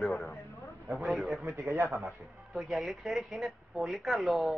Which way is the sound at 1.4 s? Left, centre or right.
Right.